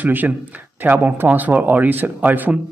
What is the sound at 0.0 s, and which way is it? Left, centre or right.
Speech, right.